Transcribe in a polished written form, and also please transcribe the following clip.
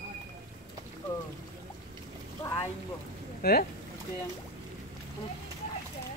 Eh?